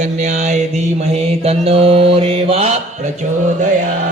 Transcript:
कन्याय धीमहि तन्नो रेवा प्रचोदयात्।